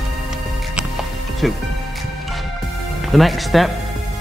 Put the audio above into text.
2. The next step